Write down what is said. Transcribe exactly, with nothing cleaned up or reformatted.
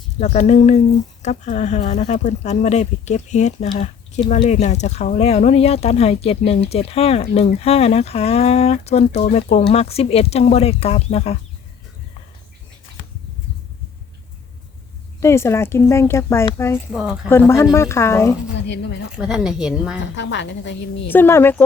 แล้วก็หนึ่งหนึ่งกับห้าห้านะคะ เพิ่นฝันว่าได้ไปเก็บเฮ็ดนะคะ คิดว่าเลขน่าจะเข้าแล้วนนทิยาตัดใหายเจ็ดหนึ่งเจ็ดห้าหนึ่งห้านะคะ ส่วนโตแม่กงมักสิบเอ็ดจังบ่ได้กลับนะคะ ได้สลากกินแบ่งแก๊กใบไป บ่ค่ะ เพิ่นบ้านมาขาย บ่เห็นไหมเนาะ บ่ทันได้เห็นมา ทางบ้านก็จะเห็นมี ส่วนมากแม่ก